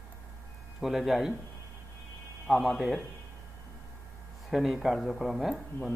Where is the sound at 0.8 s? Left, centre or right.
Centre.